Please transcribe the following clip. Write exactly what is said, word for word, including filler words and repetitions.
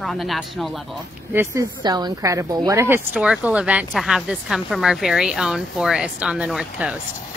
On the national level. This is so incredible. What a historical event to have this come from our very own forest on the North Coast.